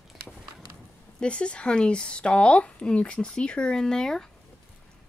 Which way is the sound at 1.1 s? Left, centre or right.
Centre.